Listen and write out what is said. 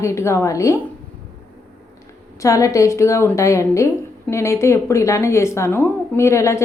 Heat కావాలి. చాలా టేస్ట్గా ఉంటాయండి. నేనైతే ఎప్పుడు ఇలానే చేస్తాను. మీరు ఎలా